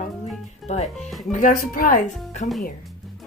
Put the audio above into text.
Probably, but we got a surprise. Come here.